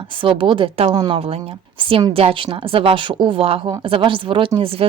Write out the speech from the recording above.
свободи та оновлення. Всім вдячна за вашу увагу, за ваш зворотній зв'язок.